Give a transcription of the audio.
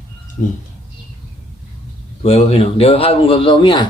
นี่ สวยบ่พี่น้อง เดี๋ยวพาลุงกับตัวเมีย